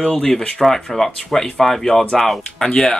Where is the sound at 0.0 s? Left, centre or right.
Centre.